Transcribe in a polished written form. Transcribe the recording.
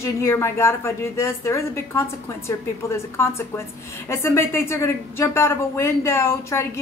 Here, my God, if I do this, there is a big consequence here, people. There's a consequence. If somebody thinks they're going to jump out of a window, try to get